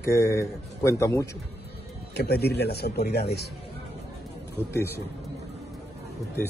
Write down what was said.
Que cuenta mucho. ¿Qué pedirle a las autoridades? Justicia. Justicia.